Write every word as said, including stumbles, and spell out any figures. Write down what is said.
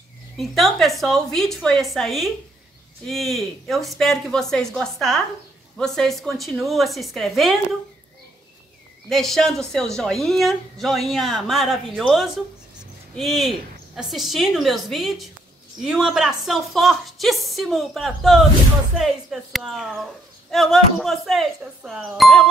Então, pessoal, o vídeo foi esse aí. E eu espero que vocês gostaram. Vocês continuam se inscrevendo, deixando o seu joinha, joinha maravilhoso, e assistindo meus vídeos. E um abração fortíssimo para todos vocês, pessoal. Eu amo vocês, pessoal. Eu